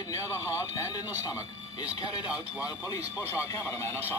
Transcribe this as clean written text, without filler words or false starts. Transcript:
Near the heart and in the stomach is carried out while police push our cameraman aside.